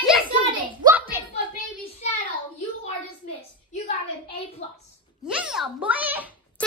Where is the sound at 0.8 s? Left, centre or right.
Centre.